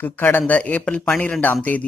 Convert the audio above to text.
கடந்த ஏப்ரல் 12ஆம் தேதி.